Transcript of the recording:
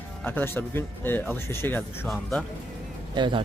Arkadaşlar bugün alışverişe geldim şu anda. Evet.